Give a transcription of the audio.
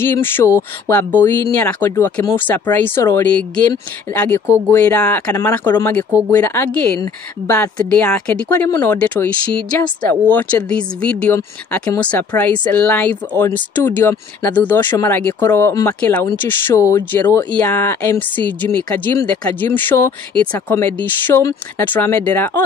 Show. Wambui nĩ arakorirwo akĩmũ surprise oro rĩngĩ agĩkũngũĩra kana marakorwo magĩkũngũĩra again birthday yake. Ndikwaria mũno ndeto ici, just watch this video akĩmũ surprise live on studio, na thutha ũcio maragĩkorwo makĩ launch show njerũ ya MC Jimmy Kajim, The Kajim Show. It's a comedy show na tũramendera.